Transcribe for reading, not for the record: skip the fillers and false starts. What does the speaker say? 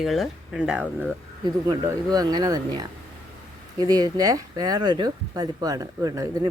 ഉണ്ടാവുന്നത്. ഇതും കണ്ടോ, ഇതും അങ്ങനെ തന്നെയാണ്. ഇത് ഇതിന്റെ വേറൊരു പതിപ്പാണ്. കണ്ടോ, ഇതിന്.